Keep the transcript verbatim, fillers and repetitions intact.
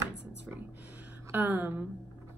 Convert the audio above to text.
cents free. Um,